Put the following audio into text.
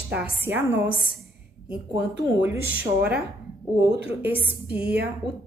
Manifestar-se a nós, enquanto um olho chora, o outro espia o.